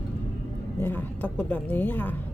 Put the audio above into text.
เนี่ยค่ะ ตะกรุดแบบนี้ค่ะ